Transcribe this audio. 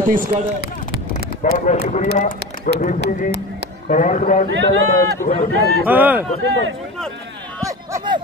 छत्तीसगढ़। बहुत बहुत शुक्रिया गुरदीप सिंह जी, मुबारकबाद जी। पहला मैच।